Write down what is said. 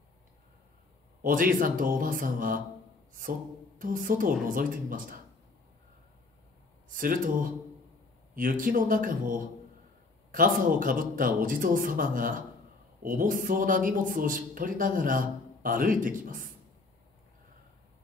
おじいさんとおばあさんはそっと外を覗いてみました。すると、雪の中を傘をかぶったお地蔵様が重そうな荷物を引っ張りながら歩いてきます。